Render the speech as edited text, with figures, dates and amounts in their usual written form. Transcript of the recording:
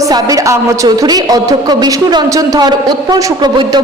সাবির আহমদ চৌধুরী, অধ্যক্ষ বিষ্ণু রঞ্জন ধর, উৎপল শুক্লবৈদ্য।